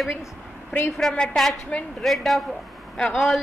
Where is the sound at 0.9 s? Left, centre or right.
Centre.